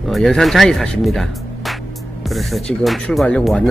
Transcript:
연산 자이 사십니다. 그래서 지금 출고하려고 왔는데.